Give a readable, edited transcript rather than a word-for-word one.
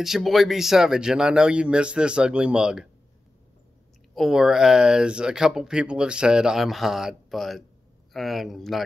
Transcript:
It's your boy B Savage, and I know you missed this ugly mug. Or as a couple people have said, I'm hot, but I'm not.